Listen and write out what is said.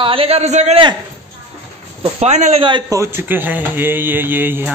आले का रे सगळे? तो फाइनल गाइस पहुंच चुके हैं। ये।